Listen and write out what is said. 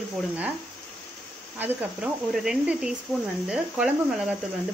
போடுங்க. அதுக்கப்புறம் ஒரு 2 டீஸ்பூன் வந்து குழம்பு மிளகாத்தூள் வந்து.